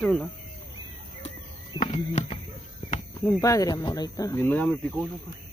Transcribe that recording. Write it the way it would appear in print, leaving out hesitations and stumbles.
Uno. Un bagre, amor, ahí está. Y no ya me picó uno, pues.